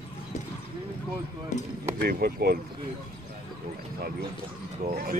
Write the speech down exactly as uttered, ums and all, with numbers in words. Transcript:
Sí, fue corto. Sí. Salió un poquito.